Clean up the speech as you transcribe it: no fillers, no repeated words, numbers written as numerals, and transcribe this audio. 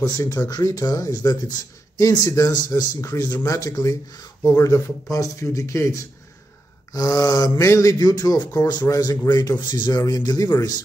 Placenta accreta is that its incidence has increased dramatically over the past few decades, mainly due to, of course, rising rate of cesarean deliveries.